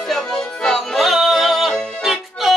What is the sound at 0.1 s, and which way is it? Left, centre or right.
Music, centre.